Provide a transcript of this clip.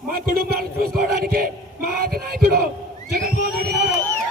మా కుటుంబాలను చూసుకోవడానికి మా అధినాయకుడు జగన్మోహన్ రెడ్డి గారు.